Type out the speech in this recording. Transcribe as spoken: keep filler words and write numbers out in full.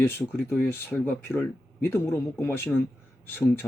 예수 그리스도의 살과 피를 믿음으로 먹고 마시는 성찬.